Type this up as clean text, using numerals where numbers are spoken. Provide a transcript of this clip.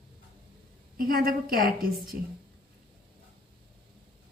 এখানে দেখো ক্যাট এসছে।